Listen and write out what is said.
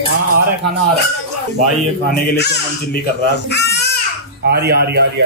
हाँ आ रहा है खाना, आ रहा है भाई। ये खाने के लिए चमन चिल्ली कर रहा है। आ रही आ रही आ रही।